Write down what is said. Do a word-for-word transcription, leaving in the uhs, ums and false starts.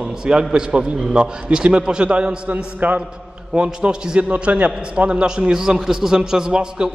Jak być powinno. Jeśli my, posiadając ten skarb łączności, zjednoczenia z Panem naszym Jezusem Chrystusem przez łaskę,